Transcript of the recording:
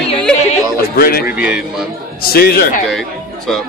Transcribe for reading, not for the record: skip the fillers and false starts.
That's Brittany. Abbreviated month. Caesar. Okay. What's up?